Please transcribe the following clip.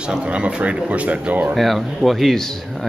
Something. I'm afraid to push that door. Yeah, well, he's.